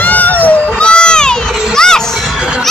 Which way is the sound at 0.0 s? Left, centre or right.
Left.